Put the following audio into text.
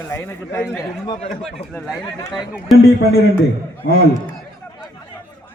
லைனை கிட்டாங்க, லைனை கிட்டாங்க. 12 ஆல்.